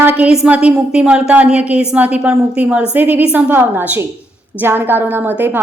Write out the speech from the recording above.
આ કેસમાંથી મુક્તિ મળતા અન્ય કેસમાંથી પણ મુક્તિ મળશે તેવી સંભાવના છે. જાણકારોના મતે.